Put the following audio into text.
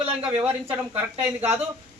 వ్యవహరించడం కరెక్ట్ అయింది కాదు.